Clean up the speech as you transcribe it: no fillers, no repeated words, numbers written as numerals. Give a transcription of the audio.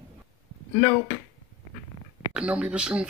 Nope. Don't be soon.